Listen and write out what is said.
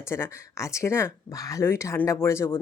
না। আজকে না ভালোই ঠান্ডা পড়েছে।